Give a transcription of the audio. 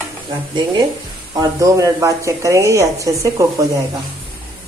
रख देंगे और 2 मिनट बाद चेक करेंगे, ये अच्छे से कुक हो जाएगा।